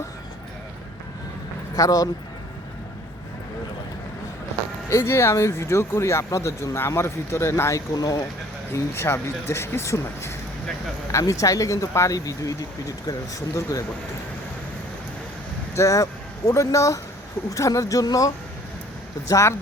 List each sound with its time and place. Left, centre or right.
1.7 s speech: left
4.9 s speech: left
7.9 s speech: left
8.7 s speech: left
13.6 s speech: left
15.7 s speech: left
19.3 s speech: left